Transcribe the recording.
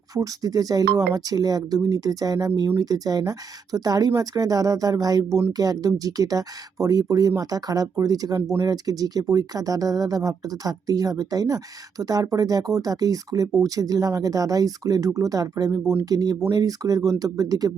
Fruits দিতে চাইলেও আমার ছেলে একদমই নিতে চায় না, মেয়েও নিতে চায় না। তো তারই মাঝখানে দাদা তার ভাই বোনকে একদম জিকেটা পড়িয়ে পড়িয়ে মাথা খারাপ করে দিচ্ছে, কারণ বোনের আজকে জিকে পরীক্ষা, দাদা দাদা ভাবটা তো থাকতেই হবে, তাই না? তো তারপরে দেখো তাকে স্কুলে পৌঁছে দিলাম, আগে দাদা স্কুলে ঢুকলো, তারপরে আমি বোনকে নিয়ে বোনের স্কুলের গন্তব্যের দিকে।